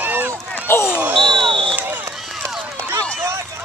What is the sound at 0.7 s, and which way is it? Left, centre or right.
Basketball bounce, left.